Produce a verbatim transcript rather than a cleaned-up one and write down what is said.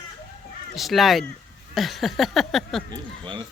Slide.